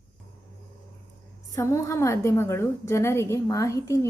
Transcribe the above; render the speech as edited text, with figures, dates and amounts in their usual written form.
ಸಮೂಹ ಮಾಧ್ಯಮಗಳು ಜನರಿಗೆ ಮಾಹಿತಿ.